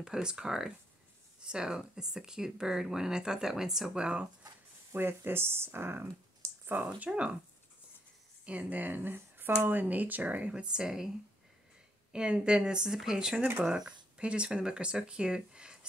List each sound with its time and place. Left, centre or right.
0.0 s speech: centre
3.9 s speech: right
4.9 s speech: right
7.1 s speech: right
8.5 s speech: right
10.5 s speech: right
12.1 s speech: right
13.8 s speech: right